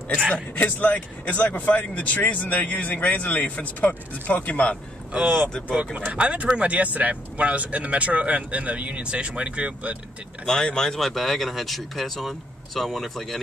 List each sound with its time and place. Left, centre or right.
0.3 s speech: left
5.2 s speech: right
6.1 s speech: right
10.4 s speech: centre